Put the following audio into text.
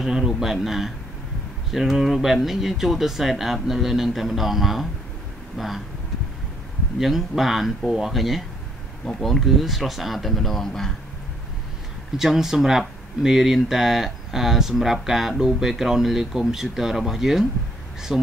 រើសរូបបែបណាជ្រើសរើសរូបបែបនេះយើងចូលទៅ set up នៅលើនឹងតែម្ដងមកបាទអញ្ចឹងបានពណ៌ឃើញទេបងប្អូនគឺស្រស់ស្អាតតែម្ដងបាទអញ្ចឹងសម្រាប់មេរៀនតែសម្រាប់ការដូរ background នៅលើ computer របស់យើង។ សូម។